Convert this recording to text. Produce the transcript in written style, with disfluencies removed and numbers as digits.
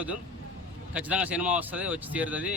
ఖచ్చితంగా సినిమా వస్తుంది, వచ్చి తీరుతుంది.